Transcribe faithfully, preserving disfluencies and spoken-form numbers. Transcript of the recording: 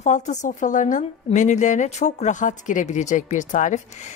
Kahvaltı sofralarının menülerine çok rahat girebilecek bir tarif.